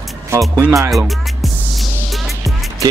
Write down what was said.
Ó, com nylon.